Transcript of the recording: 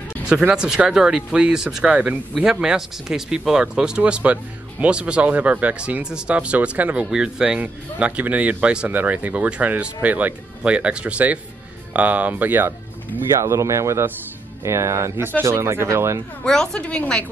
So if you're not subscribed already, please subscribe. And we have masks in case people are close to us, but most of us all have our vaccines, so it's kind of a weird thing, not giving any advice on that or anything, but we're trying to just play it extra safe. But we got a little man with us, and he's chilling like a villain. Especially because I have We're also doing